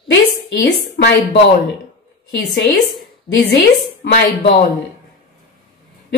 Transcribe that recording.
This is my ball. He says, this is my ball.